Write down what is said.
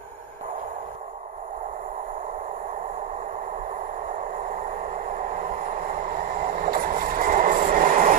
(no speech)